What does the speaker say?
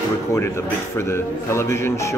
Recorded a bit for the television show.